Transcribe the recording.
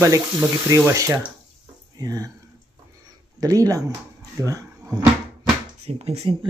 Balik, mag-pre-wash siya. Yan. Dali lang. Di ba? Oh. Simpleng simple.